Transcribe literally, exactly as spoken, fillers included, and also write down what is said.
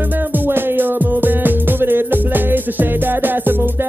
Remember when you're moving, moving in the place to shake that ass and move that.